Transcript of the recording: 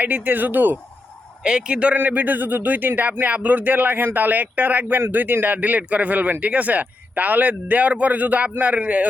আইডিতে যদি একই ধরনের ভিডিও যদি দুই তিনটা আপনি আপলোড দিয়ে রাখেন, তাহলে একটা রাখবেন, দুই তিনটা ডিলিট করে ফেলবেন, ঠিক আছে? তাহলে দেওয়ার পরে যদি আপনার